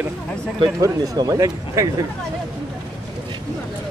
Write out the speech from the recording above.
थोरै निस्कौँ है।